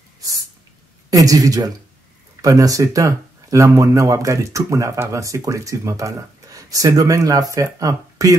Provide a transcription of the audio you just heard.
endividyèl. Pandansetan, lan monn nan w ap gade tout moun ap avanse kolektivman palan. Sendomeng la ap fè anpil.